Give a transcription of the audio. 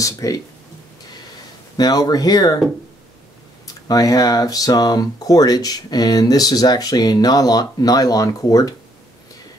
Dissipate. Now over here I have some cordage, and this is actually a nylon cord.